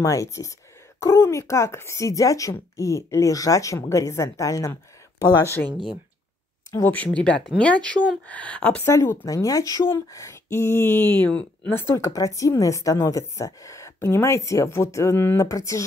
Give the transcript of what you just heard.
Занимаетесь, кроме как в сидячем и лежачем горизонтальном положении. В общем, ребята, ни о чем, абсолютно ни о чем. И настолько противные становятся, понимаете, вот на протяжении.